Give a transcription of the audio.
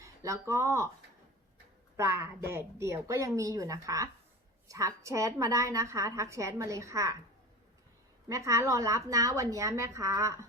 แล้วก็ ปลาแดดเดี่ยวก็ยังมีอยู่นะคะ ทักแชทมาได้นะคะ ทักแชทมาเลยค่ะ แม่ค้ารอรับนะวันนี้แม่ค้า